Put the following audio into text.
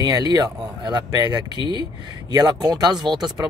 Tem ali, ó, ela pega aqui e ela conta as voltas pra